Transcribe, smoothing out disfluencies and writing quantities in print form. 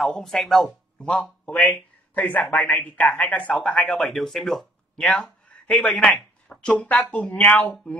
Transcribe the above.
Không xem đâu, đúng không? Ok, thầy giảng bài này thì cả 2K6 cả 2K7 đều xem được nhá. Thế bây giờ như này, chúng ta cùng nhau.